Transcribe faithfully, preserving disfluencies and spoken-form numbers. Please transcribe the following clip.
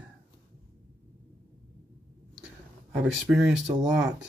I've experienced a lot.